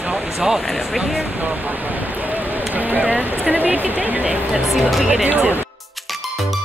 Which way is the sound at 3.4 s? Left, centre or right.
Right.